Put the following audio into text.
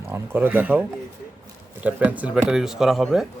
On করে দেখাও। এটা pencil battery use করা হবে।